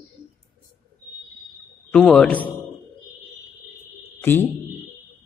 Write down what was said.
Towards the